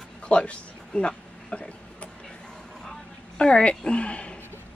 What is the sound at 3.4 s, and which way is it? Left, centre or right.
Speech, left.